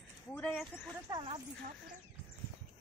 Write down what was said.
पूरा ऐसे पूरा तालाब दिखाओ पूरा।